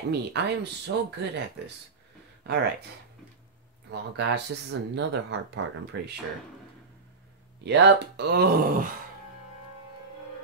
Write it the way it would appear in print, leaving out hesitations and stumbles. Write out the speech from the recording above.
Me, I am so good at this. Alright. Well, gosh, this is another hard part, I'm pretty sure. Yep. Oh.